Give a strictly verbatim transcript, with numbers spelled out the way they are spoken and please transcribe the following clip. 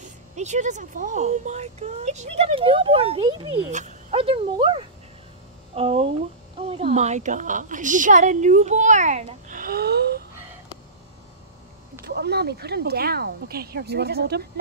Make sure it doesn't fall. Oh my gosh. It's, we got a newborn baby. Are there more? Oh, oh my god. My gosh. We got a newborn. Mommy, put him okay. down. Okay, here, you so want to hold him?